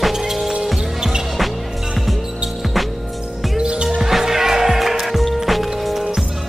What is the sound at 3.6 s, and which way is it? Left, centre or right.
Music, right.